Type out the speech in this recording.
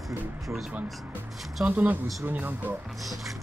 表示板ですね。ちゃんとなんか後ろになんか。